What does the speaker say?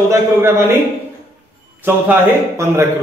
14 kilogram आणि चौथा आहे 15 किलो.